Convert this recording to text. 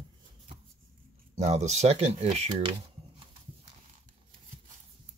Now the second issue